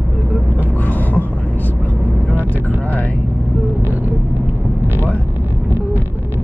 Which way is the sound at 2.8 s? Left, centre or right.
Left.